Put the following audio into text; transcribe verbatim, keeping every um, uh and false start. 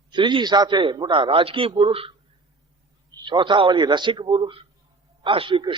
ત્રીજી સાથે મોટા રાજકીય પુરુષ, ચોથા વળી રસિક પુરુષ. આ શ્રી કૃષ્ણ.